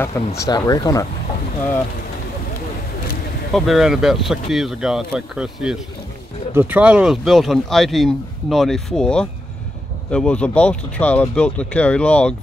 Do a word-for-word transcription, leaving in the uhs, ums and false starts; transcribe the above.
Up and start work on it? Uh, probably around about six years ago, I think, Chris, yes. The trailer was built in eighteen ninety-four. It was a bolster trailer built to carry logs.